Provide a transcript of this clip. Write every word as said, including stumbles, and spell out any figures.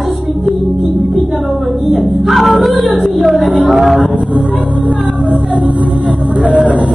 Just repeat, keep repeating that over again. Hallelujah to your name. Hallelujah. Thank you, God, for setting me free. Yes.